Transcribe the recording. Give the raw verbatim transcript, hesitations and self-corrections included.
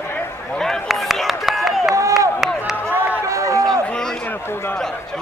He was literally in a full dive.